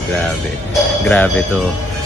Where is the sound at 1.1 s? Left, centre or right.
Centre.